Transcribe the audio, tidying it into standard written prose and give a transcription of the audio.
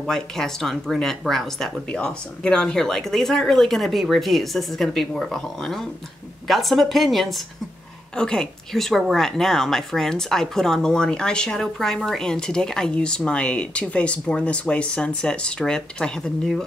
White cast on brunette brows, that would be awesome. Get on here like, these aren't really gonna be reviews. This is gonna be more of a haul. I got some opinions. Okay, here's where we're at now, my friends. I put on Milani eyeshadow primer, and today I used my Too Faced Born This Way Sunset Stripped. I have a new